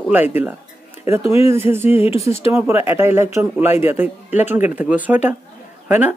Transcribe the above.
ওলাই দিলা। এতিয়া তুমি যদি সেইটো চিষ্টেমৰ পৰা এটা ইলেক্ট্ৰন ওলাই দিয়া, ইলেক্ট্ৰন কেইটা থাকিব? ছয়টা, হয় না?